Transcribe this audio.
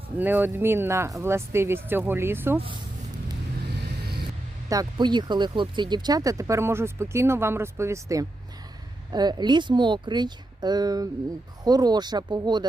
Неодмінна властивість цього лісу. Так, поїхали, хлопці і дівчата, тепер можу спокійно вам розповісти. Ліс мокрий, хороша погода.